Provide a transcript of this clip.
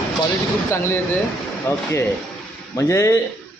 Quality खूप चांगली येते. ओके, म्हणजे.